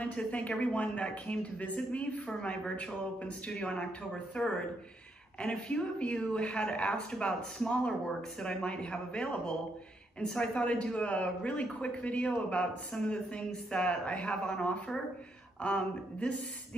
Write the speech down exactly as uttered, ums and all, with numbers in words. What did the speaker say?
To thank everyone that came to visit me for my virtual open studio on October third. And a few of you had asked about smaller works that I might have available. And so I thought I'd do a really quick video about some of the things that I have on offer. Um, this,